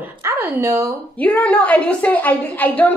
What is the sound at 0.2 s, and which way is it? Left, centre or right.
Speech, right.